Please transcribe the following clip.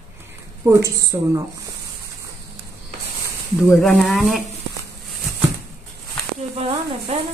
Poi ci sono due banane. Due banane, bene.